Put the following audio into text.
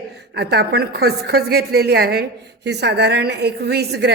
आता आपण खसखस घेतलेली आहे, ही साधारण एक 20 ग्रॅम.